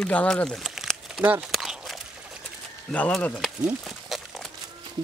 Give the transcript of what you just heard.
ডালাটা দেন। ধর। ডালাটা দেন।